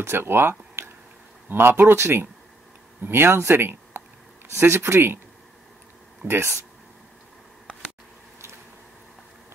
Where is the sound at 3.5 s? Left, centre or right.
Right.